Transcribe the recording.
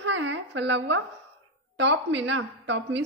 कहाँ है फैला हुआ? टॉप में ना, टॉप मीन्स।